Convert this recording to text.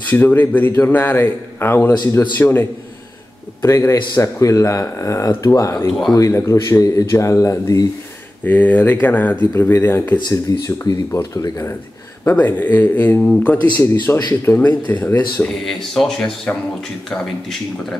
Si dovrebbe ritornare a una situazione pregressa a quella attuale, in cui la Croce Gialla di Recanati prevede anche il servizio qui di Porto Recanati. Va bene, quanti siete soci attualmente adesso? Soci adesso siamo circa 25-30.